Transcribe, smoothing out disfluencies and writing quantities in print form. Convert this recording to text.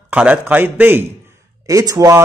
قلعة قايتباي. It was.